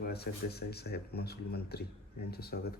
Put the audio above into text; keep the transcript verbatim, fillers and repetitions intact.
बाळासाहेब देसाई साहेब, महसूल मंत्री यांचे स्वागत.